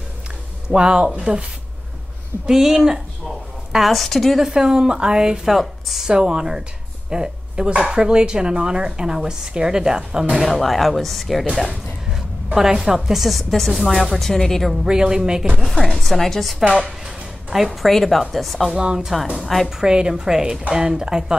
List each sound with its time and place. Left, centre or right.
0.7 s a woman's voice: centre
2.4 s a woman's voice: centre
5.5 s speech: centre
6.0 s a woman's voice: centre
10.3 s speech: centre
12.5 s speech: centre
14.9 s a woman's voice: centre
15.6 s speech: centre
16.7 s a sound: centre
17.6 s speech: centre
18.7 s a woman's voice: centre
19.4 s speech: centre
19.8 s a woman's voice: centre